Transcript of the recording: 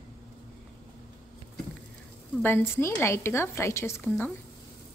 బన్స్ని లైట్గా ఫ్రై చేసుకుందాం.